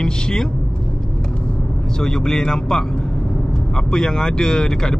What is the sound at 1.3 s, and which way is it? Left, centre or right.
Speech, left.